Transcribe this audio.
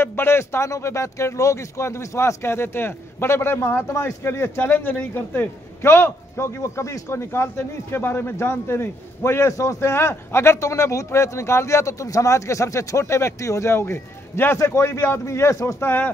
बड़े स्थानों पे बैठ के लोग इसको अंधविश्वास कह देते हैं, बड़े बड़े महात्मा इसके लिए चैलेंज नहीं करते। क्यों? क्योंकि वो कभी इसको निकालते नहीं, इसके बारे में जानते नहीं। वो ये सोचते हैं अगर तुमने भूत प्रेत निकाल दिया तो तुम समाज के सबसे छोटे व्यक्ति हो जाओगे। जैसे कोई भी आदमी ये सोचता है।